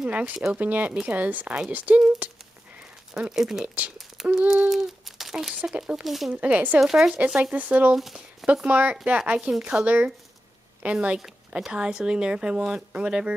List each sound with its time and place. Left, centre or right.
0.0 s speech: centre
3.2 s speech: centre
3.6 s speech: right
4.5 s speech: centre
6.0 s speech: centre
6.3 s speech: right
6.8 s speech: centre
7.2 s speech: centre
7.9 s speech: centre
8.6 s a woman's voice: right